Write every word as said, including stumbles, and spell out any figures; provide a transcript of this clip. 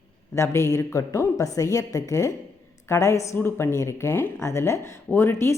இது அப்படியே இருக்கட்டும். இப்போ செய்யறதுக்கு கடாயை சூடு பண்ணியிருக்கேன். அதில் ஒரு டீ.